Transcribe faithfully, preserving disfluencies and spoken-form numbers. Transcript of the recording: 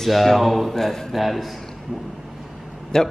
Show that that is. Yep.